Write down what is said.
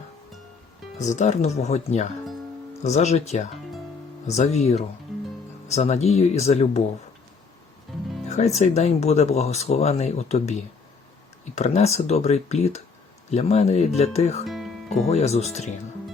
За дар нового дня, за життя, за віру, за надію і за любов. Нехай цей день буде благословений у тобі і принесе добрий плід для мене і для тих, кого я зустріну.